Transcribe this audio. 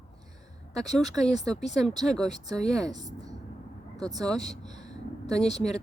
Ta książka jest opisem czegoś, co jest. To coś to nieśmiertelne.